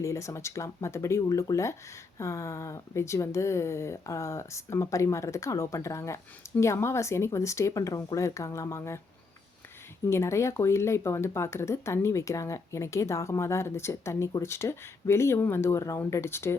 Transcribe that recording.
வெளியில் சமைச்சிக்கலாம். மற்றபடி உள்ளுக்குள்ளே வெஜ்ஜு வந்து நம்ம பரிமாறுறதுக்கு அலோவ் பண்ணுறாங்க. இங்கே அமாவாசை அன்னைக்கு வந்து ஸ்டே பண்ணுறவங்க கூட இருக்காங்களாமாங்க. இங்கே நிறையா கோயிலில் இப்போ வந்து பார்க்குறது தண்ணி வைக்கிறாங்க. எனக்கே தாகமாக தான் இருந்துச்சு. தண்ணி குடிச்சிட்டு வெளியவும் வந்து ஒரு ரவுண்ட் அடிச்சுட்டு.